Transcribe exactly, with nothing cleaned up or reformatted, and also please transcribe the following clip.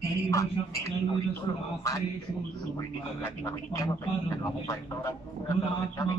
Politólogo Mario de Estudios Políticos Latinoamericanos, aquí saludamos a esta hora. Muy buenas tardes, James.